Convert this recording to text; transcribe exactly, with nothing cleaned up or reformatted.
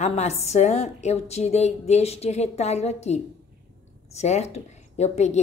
A maçã eu tirei deste retalho aqui, certo? Eu peguei.